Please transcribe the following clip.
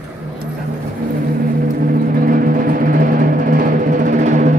(no speech)